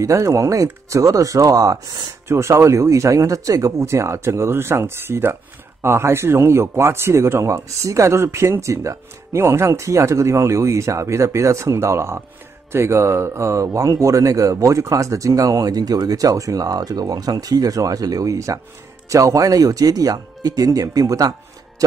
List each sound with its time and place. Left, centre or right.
0.0 s speech: right
2.2 s speech: right